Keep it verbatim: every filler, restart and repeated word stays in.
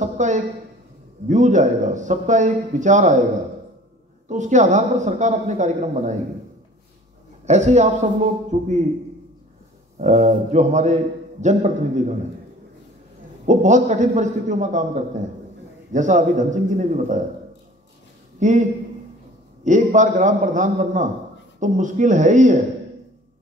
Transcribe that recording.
सबका एक व्यूज आएगा, सबका एक विचार आएगा, तो उसके आधार पर सरकार अपने कार्यक्रम बनाएगी। ऐसे ही आप सब लोग चूंकि जो हमारे जनप्रतिनिधिगण हैं वो बहुत कठिन परिस्थितियों में काम करते हैं, जैसा अभी धन सिंह जी ने भी बताया कि एक बार ग्राम प्रधान बनना तो मुश्किल है ही है।